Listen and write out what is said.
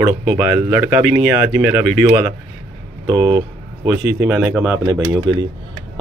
Mobile लड़का भी नहीं है आज ही मेरा वीडियो वाला, तो कोशिश थी मैंने कहा मैं अपने भाइयों के लिए।